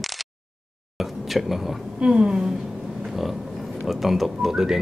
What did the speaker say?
Check 啦嚇。我單獨落啲。